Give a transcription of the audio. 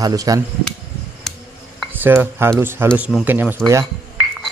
Haluskan sehalus-halus mungkin ya Mas Bro ya.